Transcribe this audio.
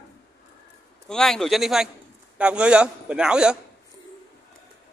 Phương Anh đổi chân đi Phương Anh. Đạp người giờ, quần áo giờ.